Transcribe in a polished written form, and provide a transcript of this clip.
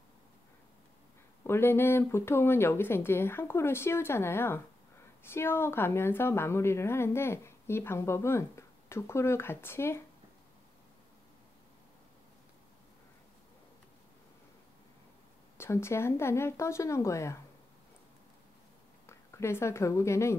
원래는 보통은 여기서 이제 한 코를 씌우잖아요. 씌워가면서 마무리를 하는데 이 방법은 두 코를 같이 전체 한 단을 떠주는 거예요. 그래서 결국에는